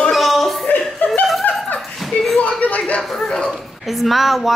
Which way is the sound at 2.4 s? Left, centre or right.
Left.